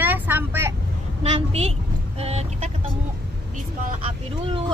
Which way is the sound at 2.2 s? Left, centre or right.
Right.